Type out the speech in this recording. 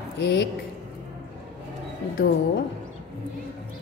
1 2।